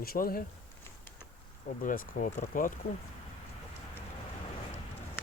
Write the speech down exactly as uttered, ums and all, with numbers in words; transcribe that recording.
Шланги, обов'язково прокладку.